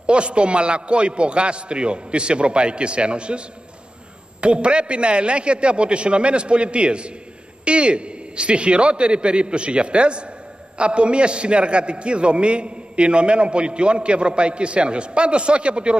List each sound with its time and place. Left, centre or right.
0.0 s a man's voice: right